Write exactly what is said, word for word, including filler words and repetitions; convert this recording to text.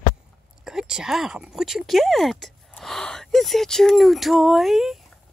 Good job. What'd you get? Is that your new toy?